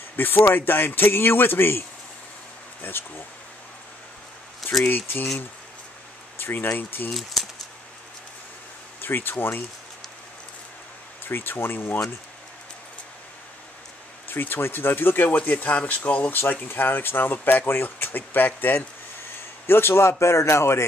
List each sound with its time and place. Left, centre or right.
0.1 s speech: left
4.8 s speech: left
6.3 s speech: left
7.1 s speech: centre
9.0 s speech: left
11.2 s speech: left
14.3 s speech: left
15.3 s speech: left
16.6 s a man's voice: left